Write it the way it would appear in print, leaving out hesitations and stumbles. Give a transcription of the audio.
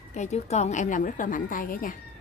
Cây chuối con em làm rất là mạnh tay cả nhà.